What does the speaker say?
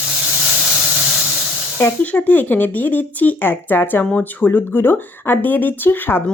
একই সাথে এখানে দিয়ে দিচ্ছি 1 চা চামচ হলুদ গুঁড়ো আর দিয়ে দিচ্ছি স্বাদ।